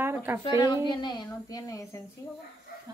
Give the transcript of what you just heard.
Café. No tiene sencillo.